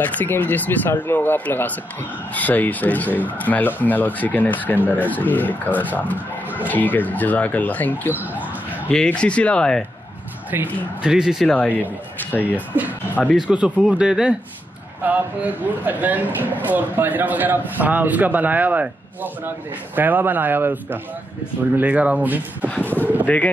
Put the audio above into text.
मेलॉक्सिकम जिस भी साल्ट में होगा आप लगा सकते हैं। सही सही सही। मेलोक्सिकन इसके अंदर है, सही है, लिखा हुआ है सामने। ठीक है जी, जज़ाकल्लाह। Thank you. ये 1 cc लगाया है? 3 cc लगाया ये भी, सही है। अभी इसको सफूफ दे दें आप, गुड़, अजवाइन और बाजरा वगैरह। हाँ, उसका बनाया हुआ है, वो बना के दे दें। कहवा बनाया हुआ है उसका, मैं लेकर आऊँ अभी। देखें।